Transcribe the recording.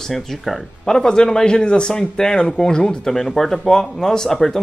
De carga. Para fazer uma higienização interna no conjunto e também no porta-pó, nós apertamos